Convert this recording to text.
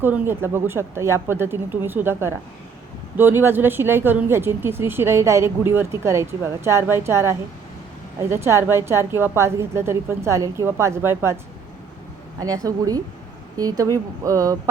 करून घेतला, बघू शकता. या पद्धतीने तुम्ही सुद्धा करा. दोन्ही बाजूला शिलाई करून घ्यायची आणि तिसरी शिलाई डायरेक्ट गुढीवरती करायची. बघा, 4 बाय 4 आहे. इथं 4 बाय 4 किंवा 5 घेतलं तरी पण चालेल किंवा 5 बाय 5. आणि असं गुढी ही इथं मी.